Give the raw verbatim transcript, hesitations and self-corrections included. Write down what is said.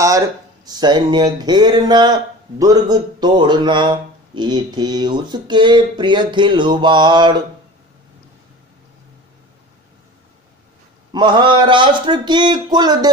सैन्य घेरना, दुर्ग तोड़ना, ये थे उसके प्रिय खिलवाड़। महाराष्ट्र की कुल।